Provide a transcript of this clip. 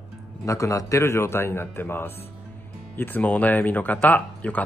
なくなってる状態になってます。いつもお悩みの方、よかっ